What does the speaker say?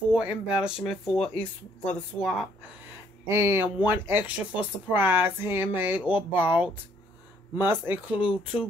4 embellishment for each for the swap, and 1 extra for surprise, handmade or bought. Must include 2